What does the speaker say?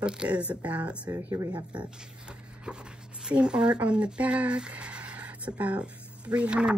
Book is about, so here we have the same art on the back. It's about 300.